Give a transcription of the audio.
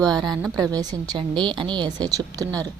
ద్వారాన ప్రవేశించండి అని యేసయ్య చెప్తున్నారు.